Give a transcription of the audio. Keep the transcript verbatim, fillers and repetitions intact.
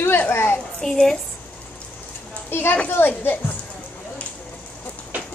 Do it right. See this? You gotta go like this.